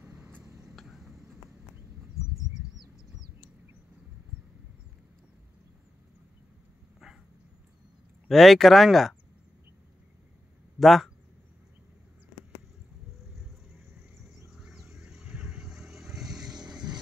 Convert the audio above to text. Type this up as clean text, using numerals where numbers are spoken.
ఏ ఇక్కడ రా దా.